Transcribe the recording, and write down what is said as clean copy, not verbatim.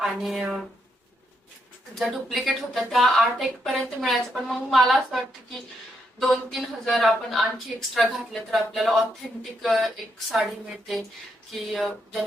आणि ज्या डुप्लिकेट होत्या त्या 8 एक पर्यंत मिळायचं, पण मग मला असं वाटतं की 2-3 हजार आपण आणखी एक्स्ट्रा घातले तर आपल्याला ऑथेंटिक एक साडी मिळते की.